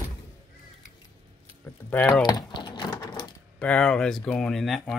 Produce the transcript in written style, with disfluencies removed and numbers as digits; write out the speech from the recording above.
But the barrel has gone in that one.